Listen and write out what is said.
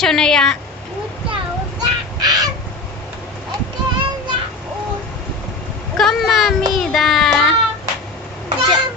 Shonaya. Kamamida.